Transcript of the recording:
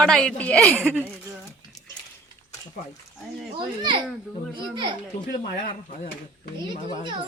കിട്ടിയേ. തൊട്ടിൽ മഴ കാരണം അതെ അതെ. മഴ.